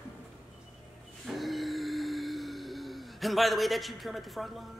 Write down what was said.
And by the way, that's you, Kermit the Frog.